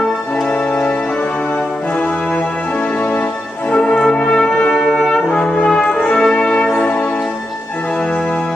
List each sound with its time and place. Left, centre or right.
3.7 s brass instrument: centre